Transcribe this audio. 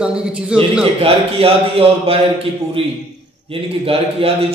की चीज़ें होती ना, कि घर की आधी और बाहर की पूरी, यानी कि घर की आधी।